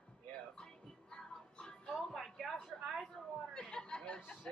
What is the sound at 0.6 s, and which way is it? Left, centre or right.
Music, left.